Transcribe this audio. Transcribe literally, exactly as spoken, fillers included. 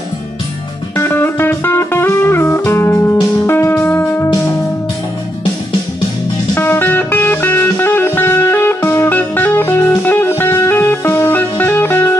(no speech)